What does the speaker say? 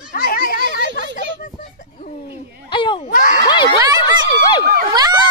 Hai, hai, hai, hai, fast, fast, fast. Ayo. Wai, wai, wai, wai.